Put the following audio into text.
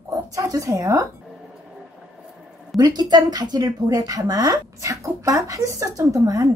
꼭 짜주세요. 물기 짠 가지를 볼에 담아 잡곡밥 한 수저 정도만